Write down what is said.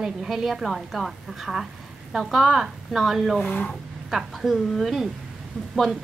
อย่างนี้ให้เรียบร้อยก่อนนะคะ แล้วก็นอนลงกับพื้น บน